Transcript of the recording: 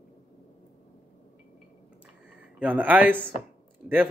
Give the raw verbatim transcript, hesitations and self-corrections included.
Yeah, on the ice, definitely.